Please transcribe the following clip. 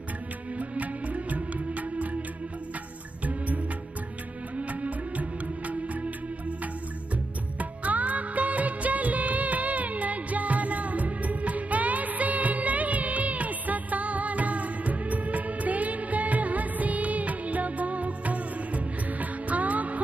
आकर चले न जाना, ऐसे नहीं सताना, देकर हंसी लबों को।